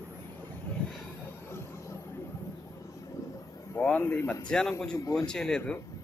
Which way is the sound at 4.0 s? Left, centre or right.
Left.